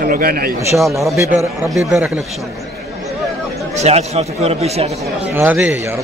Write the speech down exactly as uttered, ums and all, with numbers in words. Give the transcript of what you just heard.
الله كاع نعيد. ان شاء الله ربي يبارك، ربي يبارك لك ان شاء الله. ساعد خاوتك وربي يساعدك. هذه هي.